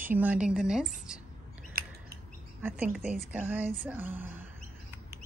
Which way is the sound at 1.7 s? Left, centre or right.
Right.